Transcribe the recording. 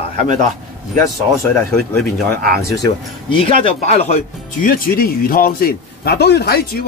睇唔睇到啊？而家鎖水啦，佢裏邊仲有硬少少。而家就擺落去煮一煮啲魚湯先。嗱，都要睇住。